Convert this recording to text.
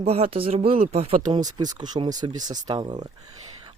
Багато зробили по тому списку, що ми собі составили.